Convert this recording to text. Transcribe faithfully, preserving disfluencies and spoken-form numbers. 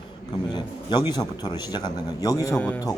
그럼 이제 여기서부터를 시작한다는 건 여기서부터.